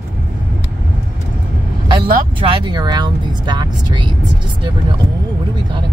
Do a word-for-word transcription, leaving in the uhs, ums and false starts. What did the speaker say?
I love driving around these back streets. You just never know. Oh, what do we got up